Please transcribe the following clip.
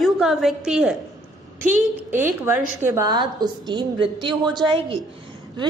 का व्यक्ति है, ठीक एक वर्ष के बाद उसकी मृत्यु हो जाएगी।